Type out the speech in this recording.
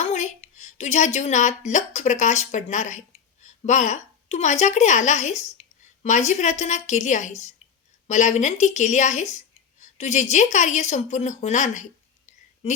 त्यामुळे तुझ्या जीवनात लख प्रकाश पडणार आहे. बाळा, तू माझ्याकडे आला आहेस, माझी प्रार्थना केली आहेस, मला विनंती केली आहेस. तुझे जे कार्य संपूर्ण होणार नाही.